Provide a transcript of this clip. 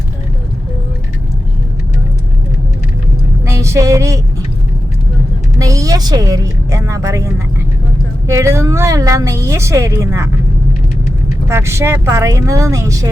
നെയ്ശ്ശേരി, നെയ്യശ്ശേരി എന്നാ പറയുന്നത്. എഴുതുന്നതല്ല നെയ്യശ്ശേരി എന്നാ, പക്ഷെ പറയുന്നത് നെയ്ശ്ശേരി.